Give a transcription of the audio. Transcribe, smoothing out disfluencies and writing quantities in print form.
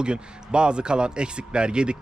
Bugün bazı kalan eksikler, gedikler.